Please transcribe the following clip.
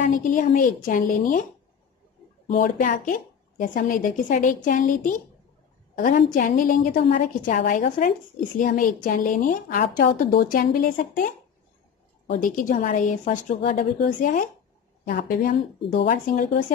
आने के लिए हमें एक चैन लेनी है मोड़ पे आके, जैसे हमने इधर की साइड एक चैन ली थी। अगर हम चैन नहीं लेंगे तो हमारा खिंचाव आएगा फ्रेंड्स, इसलिए हमें एक चैन लेनी है। आप चाहो तो दो चैन भी ले सकते हैं। और देखिए जो हमारा ये फर्स्ट रो का डबल क्रोशिया है, यहाँ पे भी हम दो बार सिंगल क्रोशिया।